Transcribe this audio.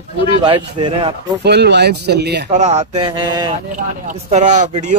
पूरी वाइब्स दे रहे हैं आपको, फुल वाइब्स चल रही है। किस तरह आते हैं, किस तरह वीडियो।